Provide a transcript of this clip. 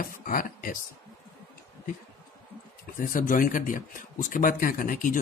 FRS, ठीक। तो ये सब ज्वाइन कर दिया। उसके बाद क्या करना है कि जो